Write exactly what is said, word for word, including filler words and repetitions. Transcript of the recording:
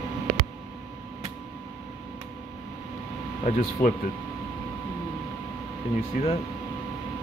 I just flipped it. Can you see that?